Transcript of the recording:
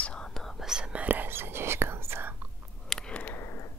Sono, você merece descansar.